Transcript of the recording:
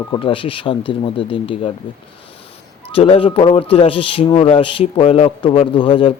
কর্কট রাশি শান্তির মধ্যে দিনটি কাটবে। চলে আসবে পরবর্তী রাশি সিংহ রাশি। 1 অক্টোবর 2000।